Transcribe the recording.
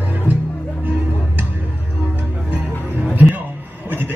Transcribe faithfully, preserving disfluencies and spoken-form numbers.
Gnome with the.